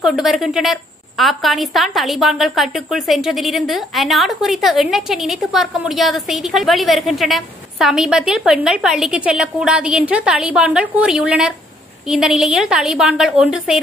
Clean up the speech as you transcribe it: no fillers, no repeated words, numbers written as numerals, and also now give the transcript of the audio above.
கொண்டு வருகின்றனர். ஆப்கானிஸ்தான் தலிபான்கள் கட்டுக்குள் சென்றதிலிருந்து அந்நாடு குறித்த எண்ணற்ற நினைத்து பார்க்க முடியாத செய்திகள் வெளிவருகின்றன. சமீபத்தில் பெண்கள் பள்ளிக்கு செல்லக்கூடாது என்று தலிபான்கள் கூறியுள்ளனர். இந்த நிலையில் தலிபான்கள் ஒன்று.